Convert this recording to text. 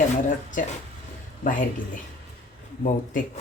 कॅमेराच्या बाहेर गेले बहुतेक.